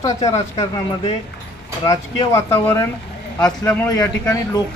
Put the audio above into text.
महाराष्ट्राच्या राजकारणामध्ये राजकीय वातावरण असल्यामुळे या ठिकाणी लोक.